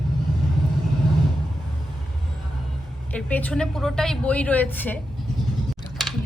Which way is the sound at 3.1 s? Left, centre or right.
Centre.